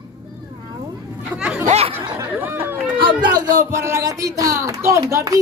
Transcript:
¡Aplauso para la gatita! ¡Dos gatitas!